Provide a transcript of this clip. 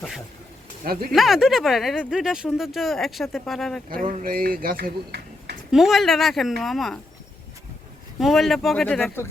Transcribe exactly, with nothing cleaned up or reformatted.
না, দুইটা পারেন, এটা দুইটা সৌন্দর্য একসাথে পারার একটা। কারণ এই গাছে মোবাইলটা রাখেন মামা, মোবাইলটা পকেটে রাখেন।